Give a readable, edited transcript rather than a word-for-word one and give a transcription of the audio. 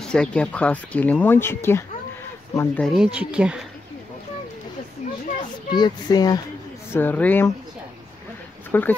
Всякие абхазские лимончики, мандаринчики, специи, сыры. Сколько?